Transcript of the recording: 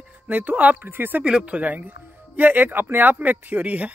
नहीं तो आप पृथ्वी से विलुप्त हो जाएंगे। यह एक अपने आप में एक थ्योरी है।